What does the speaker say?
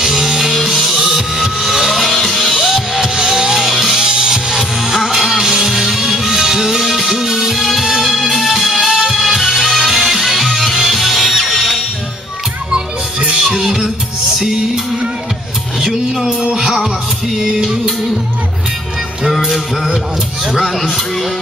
I'm feeling good. Fish in the sea, you know how I feel. The rivers run free.